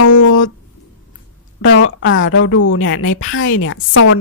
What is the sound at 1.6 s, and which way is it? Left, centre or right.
A woman's voice, left.